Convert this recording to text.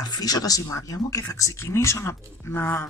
Αφήσω τα σημάδια μου και θα ξεκινήσω να